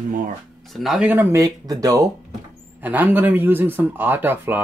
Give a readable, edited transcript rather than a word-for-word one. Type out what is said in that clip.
More. So now we're gonna make the dough, and I'm gonna be using some atta flour.